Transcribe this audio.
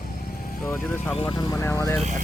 তো যদি সংগঠন মানে আমাদের।